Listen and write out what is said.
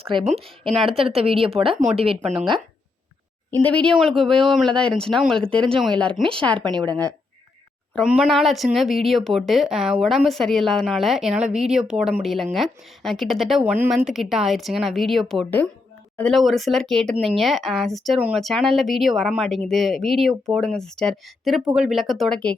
சப்ஸ்கிரைபும் என்னை அடுத்தடுத்த வீடியோ போட மோட்டிவேட் பண்ணுங்க. இந்த வீடியோ உங்களுக்கு உபயோகம் உள்ளதாக இருந்துச்சுன்னா உங்களுக்கு தெரிஞ்சவங்க எல்லாருக்குமே ஷேர் பண்ணி விடுங்க. ரொம்ப நாள் ஆச்சுங்க வீடியோ போட்டு. உடம்பு சரியில்லாதனால என்னால் வீடியோ போட முடியலைங்க. கிட்டத்தட்ட 1 மந்த் கிட்ட ஆயிடுச்சுங்க நான் வீடியோ போட்டு. அதில் ஒரு சிலர் கேட்டிருந்தீங்க, சிஸ்டர் உங்கள் சேனலில் வீடியோ வர மாட்டேங்குது, வீடியோ போடுங்க சிஸ்டர், திருப்புகழ் விளக்கத்தோட.